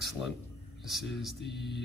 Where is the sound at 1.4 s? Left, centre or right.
Left.